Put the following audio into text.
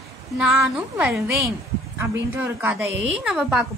நானும் வருவேன் அப்படின்ற ஒரு கதையை நம்ம பார்க்க.